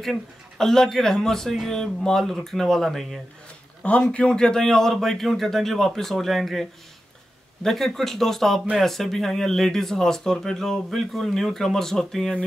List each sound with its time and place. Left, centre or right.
0.0 s speech: centre
4.1 s speech: centre